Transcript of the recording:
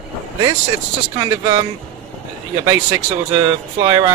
This, it's just kind of your basic sort of flyer.